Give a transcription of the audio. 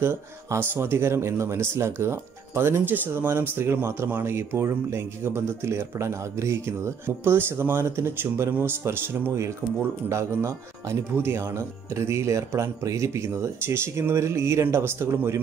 ആസ്വാദ്യകരം എന്ന് മനസ്സിലാക്കുക. 15% സ്ത്രീകൾ മാത്രമാണ് എപ്പോഴും ലൈംഗിക ബന്ധത്തിൽ ഏർപ്പെടാൻ ആഗ്രഹിക്കുന്നത്. 30% ചുംബനമോ സ്പർശനമോ ഏൽക്കുമ്പോൾ ഉണ്ടാകുന്ന അനുഭൂതിയാണ് രതിയിൽ ഏർപ്പെടാൻ പ്രേരിപ്പിക്കുന്നത്. ശേഷിക്കുന്നവരിൽ ഈ രണ്ടവസ്ഥകളും ഒരുമിച്ച്.